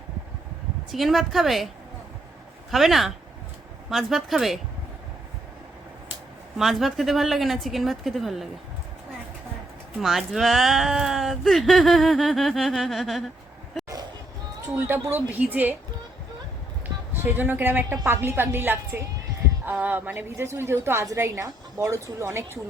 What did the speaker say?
Chicken ভাত খাবে? খাবে না? মাছ ভাত খাবে? মাছ ভাত খেতে ভালো লাগে না চিকেন ভাত খেতে ভালো লাগে? মাছ ভাত। চুলটা পুরো ভিজে, সেই জন্য কিরম একটা পাগলি পাগলি লাগছে। মানে ভিজে চুল যেহেতু আজরাই না, বড় চুল, অনেক চুল।